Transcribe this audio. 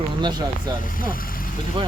На жаль, зараз. Ну, сподіваємося.